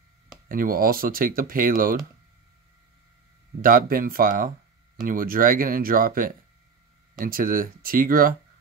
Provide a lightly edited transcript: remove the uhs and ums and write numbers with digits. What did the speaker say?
And you will also take the payload .bin file and you will drag it and drop it into the Tegra